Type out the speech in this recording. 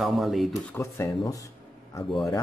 Uma lei dos cossenos agora.